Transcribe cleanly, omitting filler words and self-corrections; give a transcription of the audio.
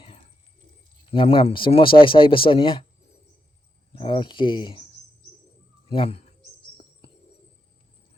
Ngam-ngam. Semua saiz-saiz besar ni ya. Okey. Ngam.